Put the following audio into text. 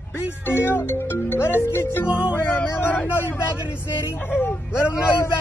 Be still. Let us get you on here, man. Let them know you back in the city. Let them know you back.